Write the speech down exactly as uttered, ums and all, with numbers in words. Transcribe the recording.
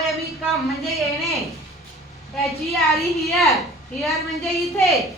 M E come म्हणजे येणे. H E R E here, here म्हणजे इथे.